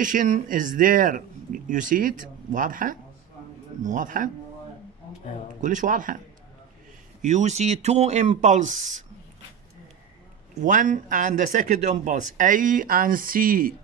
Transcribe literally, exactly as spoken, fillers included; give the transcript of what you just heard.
Is there. You see it? واضحة؟ مو واضحة؟ كلش واضحة. You see two impulse, one and the second impulse, A and C.